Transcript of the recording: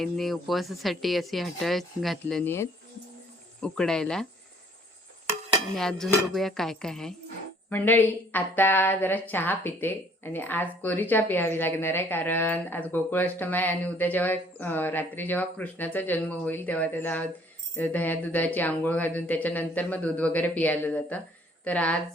यांनी उपवासासाठी अशी हटळ घातलेली आहेत उकडायला. आणि अजून बघूया काय काय आहे. मंडळी, आता जरा चहा पिते आणि आज कोरी चहा पियावी लागणार आहे, कारण आज गोकुळाष्टमी आहे आणि उद्या जेव्हा रात्री जेव्हा कृष्णाचा जन्म होईल तेव्हा त्याला दह्या दुधाची आंघोळ घालून त्याच्यानंतर मग दूध वगैरे पियायला जातं. तर आज.